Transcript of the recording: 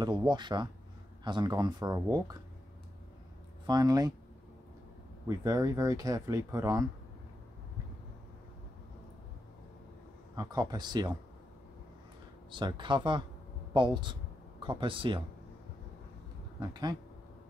Little washer hasn't gone for a walk. Finally, we very, very carefully put on our copper seal. So cover, bolt, copper seal. Okay.